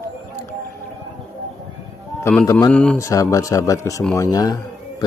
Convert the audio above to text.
Teman-teman, sahabat-sahabatku semuanya,